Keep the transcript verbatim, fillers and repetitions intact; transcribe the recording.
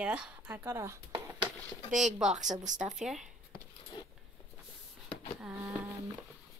Yeah, I got a big box of stuff here. Um,